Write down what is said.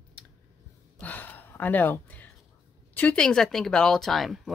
I know. Two things I think about all the time.